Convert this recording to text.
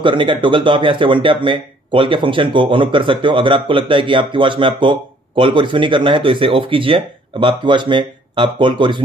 करने का टॉगल, तो आप यहाँ से वन टैप में कॉल के फंक्शन को ऑन ऑफ कर सकते हो। अगर आपको लगता है कि आपकी वॉच में आपको कॉल को रिसीव नहीं करना है तो इसे ऑफ कीजिए। अब आपकी वॉच में आप कॉल को रिसीव।